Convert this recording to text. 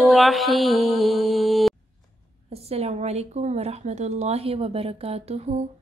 Rahim. Assalamu alaikum wa rahmatullahi wa barakatuhu.